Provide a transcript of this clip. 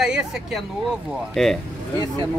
Esse aqui é novo, ó. É. Esse é novo.